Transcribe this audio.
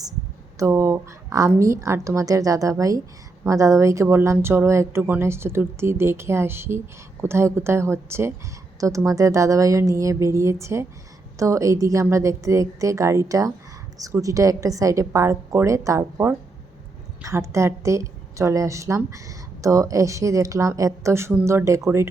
তো আমি আর তোমাদের দাদাভাই, আমার দাদাভাইকে বললাম চলো একটু গণেশ চতুর্থী দেখে আসি কোথায় কোথায় হচ্ছে। তো তোমাদের দাদাভাইও নিয়ে বেরিয়েছে। তো এইদিকে আমরা দেখতে দেখতে গাড়িটা, স্কুটিটা একটা সাইডে পার্ক করে তারপর হাঁটতে হাঁটতে চলে আসলাম। তো এসে দেখলাম এত সুন্দর ডেকোরেট।